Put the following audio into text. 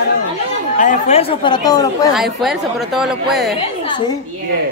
Hay esfuerzo, pero todo lo puede. Hay esfuerzo, pero todo lo puede. Sí.